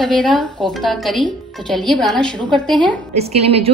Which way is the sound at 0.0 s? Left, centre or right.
Centre.